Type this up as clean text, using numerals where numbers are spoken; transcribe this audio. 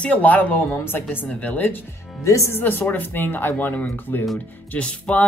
See a lot of little moments like this in the village. This is the sort of thing I want to include. Just fun.